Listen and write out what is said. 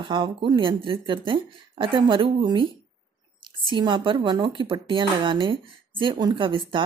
बहाव को नियंत्रित करते हैं। अतः मरुभूमि सीमा पर वनों की पट्टियां लगाने से उनका विस्तार।